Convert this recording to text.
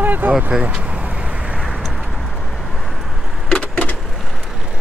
Okej.